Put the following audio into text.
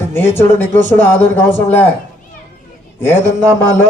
నీచుడు నికృష్టుడు ఆధునిక అవసరం లే. ఏదున్నా మాలో.